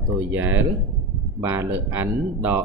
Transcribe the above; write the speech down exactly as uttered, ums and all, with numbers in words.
តូយ៉ែលបាទលើ n ដក។